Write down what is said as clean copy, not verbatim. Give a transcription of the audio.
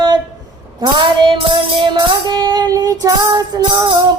ધારે મને માગેલી છાસનો.